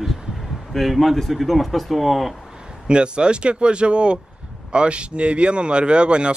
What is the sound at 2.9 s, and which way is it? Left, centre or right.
Speech, right.